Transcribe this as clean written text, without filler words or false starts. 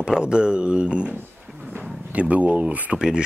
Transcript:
Naprawdę nie było 150.